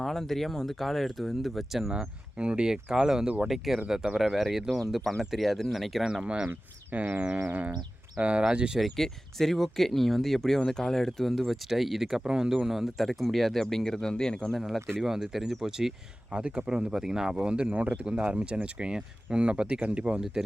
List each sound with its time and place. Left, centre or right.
0.0 s speech: centre
1.9 s speech: right
3.4 s speech: centre
4.4 s speech: centre
6.0 s speech: centre
6.9 s a sound: right
8.2 s speech: right
8.8 s speech: centre
13.0 s speech: centre
14.6 s speech: centre
15.0 s speech: centre
16.3 s speech: right; by 17.3 s centre
17.4 s speech: right
18.0 s speech: right